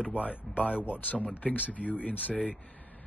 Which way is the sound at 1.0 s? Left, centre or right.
Left.